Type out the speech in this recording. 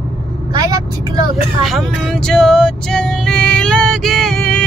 Guys आप चिकले हो गए। हम जो चलने लगे।